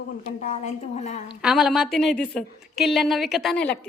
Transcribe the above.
बघून कंटाळा आलाय ना तुम्हाला. आम्हाला माती नाही दिसत, किल्ल्यांना विकत आणायला लागते.